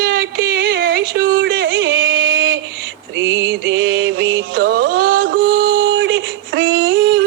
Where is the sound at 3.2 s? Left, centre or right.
Right.